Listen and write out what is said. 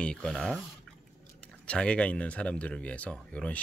있거나 장애가 있는 사람들을 위해서 이런.